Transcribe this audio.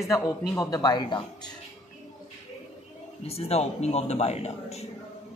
Is the opening of the bile duct. This is the opening of the bile duct.